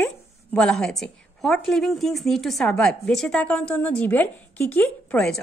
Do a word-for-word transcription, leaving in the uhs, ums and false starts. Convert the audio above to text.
বলা হয়েছে। What living things need to survive? বেঁচে থাকার জন্য জীবের কি কি প্রয়োজন?